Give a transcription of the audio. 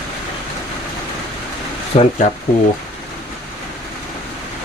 ส่วนจับคู่